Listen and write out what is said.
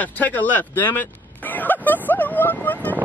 Take a left, damn it.